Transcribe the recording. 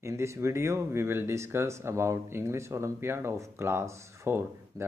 In this video, we will discuss about English Olympiad of class 4. The